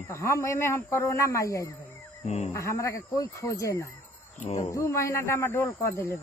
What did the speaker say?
तो हम एमे हम कोरोना माई आइल बानी आ हमरा के कोई खोजे ना, तो 2 महीना डामाडोल क देले।